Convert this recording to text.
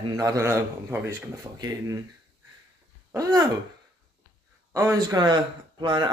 And I don't know, I'm probably just gonna fucking, I don't know. I'm just gonna plan it.